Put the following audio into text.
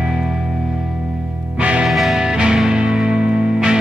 (no speech)